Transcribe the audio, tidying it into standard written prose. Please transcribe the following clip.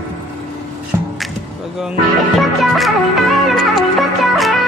Talagang.